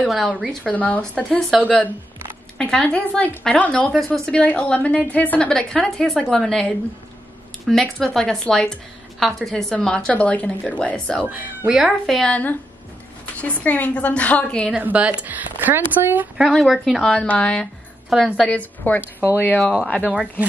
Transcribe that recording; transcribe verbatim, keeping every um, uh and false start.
The one I'll reach for the most. That tastes so good. It kind of tastes like, I don't know if there's supposed to be like a lemonade taste in it, but it kind of tastes like lemonade mixed with like a slight aftertaste of matcha, but like in a good way. So we are a fan. She's screaming because I'm talking, but currently, currently working on my Southern Studies portfolio. I've been working